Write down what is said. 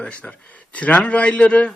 Arkadaşlar. Tren rayları.